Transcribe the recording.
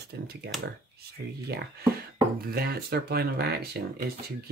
Together. So yeah, that's their plan of action, is to